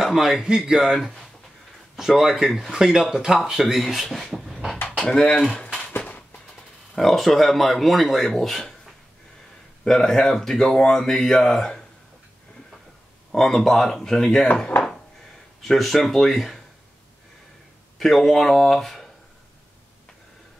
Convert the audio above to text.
Got my heat gun so I can clean up the tops of these. And then I also have my warning labels that I have to go on the bottoms. And again, just simply peel one off.